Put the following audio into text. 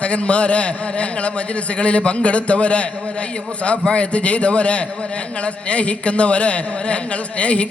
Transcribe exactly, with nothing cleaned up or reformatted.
ന്മാരെ, ഞങ്ങളെ മജ്ലിസുകളിൽ പങ്കെടുത്തവരെ, കയ്യ് മുസാഫഹത്ത് ചെയ്തവരെ, ഞങ്ങളെ സ്നേഹിക്കുന്നവരെ, ഞങ്ങൾ സ്നേഹി.